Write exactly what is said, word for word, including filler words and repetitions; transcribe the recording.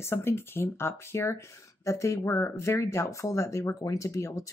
Something came up here that they were very doubtful that they were going to be able to.